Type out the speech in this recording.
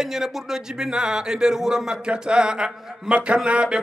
Ñene ɓurɗo jibina e nder wuro Makkata, Makkanaaɓe.